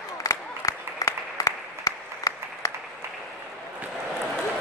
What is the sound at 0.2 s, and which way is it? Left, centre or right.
Applause, left.